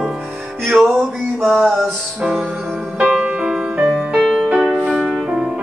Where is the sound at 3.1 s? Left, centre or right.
Right.